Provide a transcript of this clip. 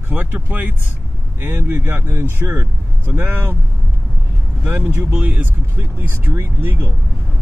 Collector plates, and we've gotten it insured. So now the Diamond Jubilee is completely street legal.